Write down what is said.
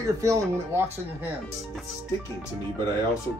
You're feeling when it walks in your hand. It's sticking to me, but I also